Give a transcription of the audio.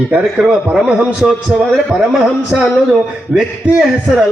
ಈ ಕಾರ್ಯಕ್ರಮ ಪರಮಹಂಸೋತ್ಸವ ಅಂದರೆ ಪರಮಹಂಸ ಅನ್ನೋದು ವ್ಯಕ್ತಿಯ ಹೆಸರಲ್ಲ.